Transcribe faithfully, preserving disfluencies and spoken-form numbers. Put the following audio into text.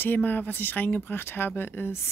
Thema, was ich reingebracht habe, ist